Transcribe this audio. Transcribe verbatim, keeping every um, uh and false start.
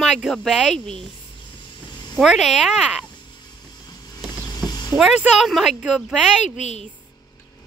My good babies? Where they at? Where's all my good babies?